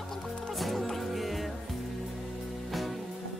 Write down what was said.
To get.